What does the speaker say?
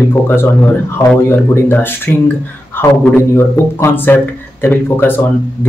Focus on your how you are good in the string, how good in your OOP concept. They will focus on.